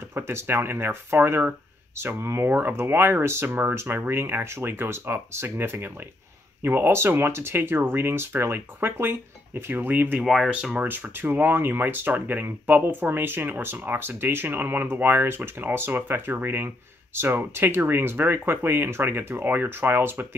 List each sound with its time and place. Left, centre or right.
0.1 s speech: right
10.2 s speech: centre
10.5 s speech: centre
10.9 s speech: right